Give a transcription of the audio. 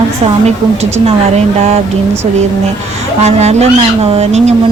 சாமி கும்பிட்டுட்டு நான் வரேன்டா அப்படின்னு சொல்லியிருந்தேன். அதனால் நாங்கள் நீங்கள்.